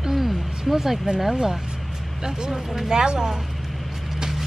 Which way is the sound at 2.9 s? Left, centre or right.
Right.